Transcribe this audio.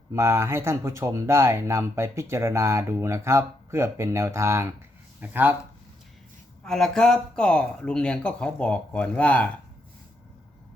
มาให้ท่านผู้ชมได้นำไปพิจารณาดูนะครับ เพื่อเป็นแนวทางนะครับ เอาละครับก็ลุงเนียงก็ขอบอกก่อนว่า